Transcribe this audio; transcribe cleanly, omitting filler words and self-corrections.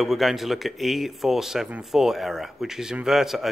We're going to look at E474 error, which is inverter